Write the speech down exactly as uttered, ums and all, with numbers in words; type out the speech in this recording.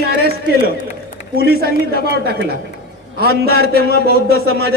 Arrest केलं, पोलिसांनी दबाव टाकला. आमदार तेव्हा बौद्ध समाज.